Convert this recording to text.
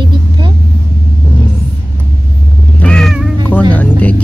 밑에? 그건 안 되지.